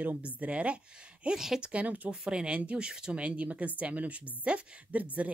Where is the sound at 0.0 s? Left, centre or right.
Right.